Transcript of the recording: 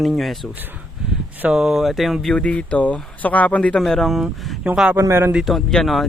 Niño Jesus. So, ito yung view dito. So, kahapon dito merong, yung kahapon meron dito, dyan oh,